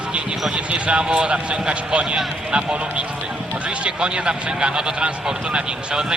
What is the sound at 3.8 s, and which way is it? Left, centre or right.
Speech, right.